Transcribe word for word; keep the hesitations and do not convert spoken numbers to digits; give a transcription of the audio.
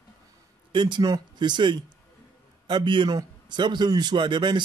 Enti no, seesei abie no, sɛ wopɛ sɛ woyi so a, deɛ ɛbɛyɛ ne.